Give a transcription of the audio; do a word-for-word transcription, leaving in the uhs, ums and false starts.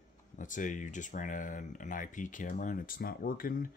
Let's say you just ran a, an I P camera and it's not working.